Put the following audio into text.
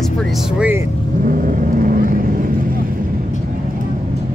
It's pretty sweet.